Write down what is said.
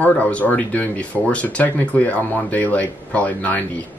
I was already doing before, so technically I'm on day like probably 90.